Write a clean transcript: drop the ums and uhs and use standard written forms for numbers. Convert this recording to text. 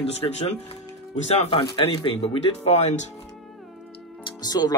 Description. We still haven't found anything, but we did find sort of